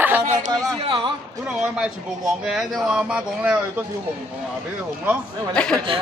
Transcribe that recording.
快快快啦！本來我買全部黃嘅，因為我阿媽講咧，我要多少紅紅啊，俾佢紅咯。因為你。